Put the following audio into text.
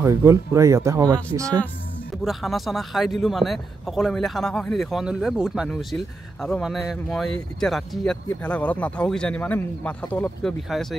হৈ গ'ল, পূৰা ইহঁতে খাব বাকী আছে। পূৰা খানা চানা খাই দিলোঁ, মানে সকলোৱে মিলি খানা খোৱাখিনি দেখুৱাব নোৱাৰিলোঁ, বহুত মানুহ হৈছিল। আৰু মানে মই এতিয়া ৰাতি ইয়াত কি ভেলাঘৰত নাথাকোঁ কিজানি, মানে মাথাটো অলপ কিবা বিষাই আছে।